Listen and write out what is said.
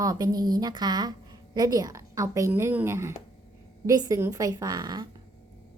ห่อเป็นอย่างนี้นะคะ แล้วเดี๋ยวเอาไปนึ่งนะคะ ด้วยซึ้งไฟฟ้า